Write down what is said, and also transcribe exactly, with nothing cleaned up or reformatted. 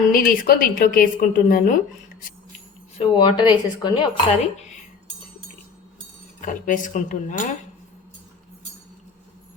అన్నీ తీసుకొని దీంట్లోకి వేసుకుంటున్నాను. సో వాటర్ వేసేసుకొని ఒకసారి కలిపేసుకుంటున్నా.